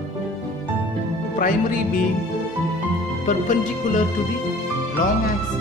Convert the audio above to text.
Primary beam perpendicular to the long axis.